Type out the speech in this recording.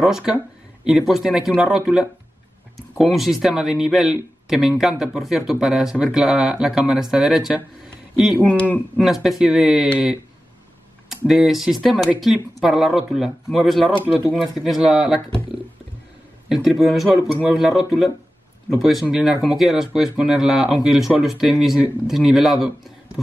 Rosca, y después tiene aquí una rótula con un sistema de nivel que me encanta, por cierto, para saber que la cámara está derecha, y una especie de sistema de clip para la rótula. Mueves la rótula, tú una vez que tienes el trípode en el suelo, pues mueves la rótula, lo puedes inclinar como quieras, puedes ponerla, aunque el suelo esté desnivelado, pues.